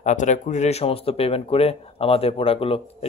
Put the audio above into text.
আপনারা কুরিয়ারের সমস্ত পেমেন্ট করে আমাদের প্রোডাক্টগুলো।